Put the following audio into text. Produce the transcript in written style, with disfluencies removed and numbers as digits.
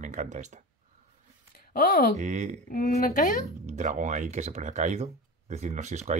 Me encanta esta. Oh, Y ¿no Kaido? Un dragón ahí que se parece a Kaido. Decidnos si es Kaido.